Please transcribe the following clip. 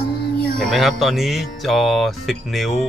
เห็นไหมครับตอนนี้จอ 10 นิ้ว